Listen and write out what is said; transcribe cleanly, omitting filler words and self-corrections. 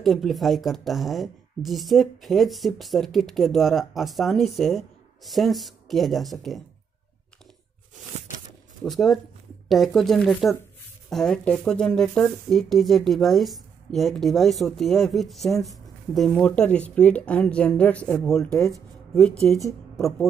Amplify करता है जिसे phase shift circuit के द्वारा आसानी से सेंस किया जा सके। उसके बाद टैको जनरेटर है। Tacho generator it is a device, यह एक डिवाइस होती है which sense the motor speed and generates a voltage which is